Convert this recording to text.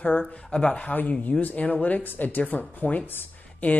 Her about how you use analytics at different points in